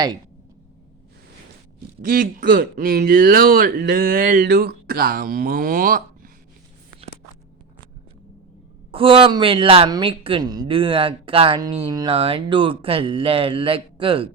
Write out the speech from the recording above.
ที่สุดในโลกเลยลูกกาโม ควบเวลาไม่เกินเดือนการนีน้อยดูแข็งแรงและเกิด